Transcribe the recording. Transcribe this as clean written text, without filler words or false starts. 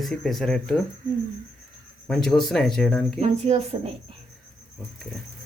పెసరట్టు మంచిగా వస్తున్నాయి చేయడానికి? మంచిగా వస్తున్నాయి. ఓకే.